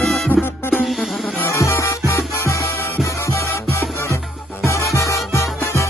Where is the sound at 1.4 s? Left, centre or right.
Left.